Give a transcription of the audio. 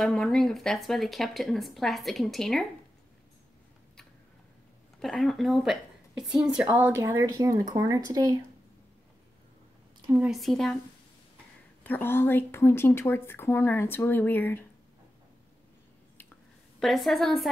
I'm wondering if that's why they kept it in this plastic container. But I don't know, but it seems they're all gathered here in the corner today. Can you guys see that? They're all like pointing towards the corner, and it's really weird. But it says on the side